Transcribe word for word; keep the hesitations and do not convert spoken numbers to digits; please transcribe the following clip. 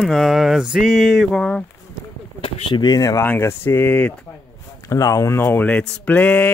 Bună ziua! Și bine v-am găsit la un nou Let's Play.